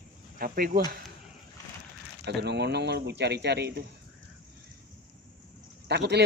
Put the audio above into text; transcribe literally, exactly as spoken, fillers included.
Capek gua. Kagak nongol-nongol, gua cari-cari itu. Takut kali.